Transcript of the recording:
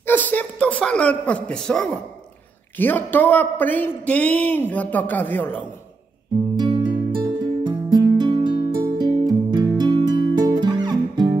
Eu sempre estou falando para as pessoas que eu estou aprendendo a tocar violão.